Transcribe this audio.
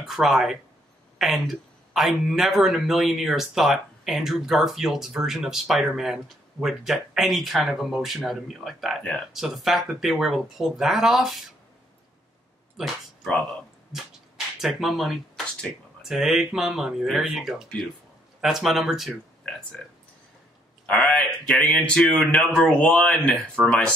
Cry. And I never in a million years thought Andrew Garfield's version of Spider-Man would get any kind of emotion out of me like that. Yeah. So the fact that they were able to pull that off, like, bravo. Take my money. Just take my money. Take my money. There you go. Beautiful. That's my number 2. That's it. All right, getting into number 1 for my